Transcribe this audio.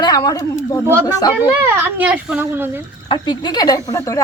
আমার বদনাম করলে আর নিয়ে আসবো না কোনোদিন। আর পিকনিকে ডাকবো না তোরে।